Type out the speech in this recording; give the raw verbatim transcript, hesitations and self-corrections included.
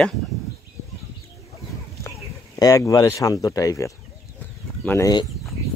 একবারে শান্ত টাইপের, মানে।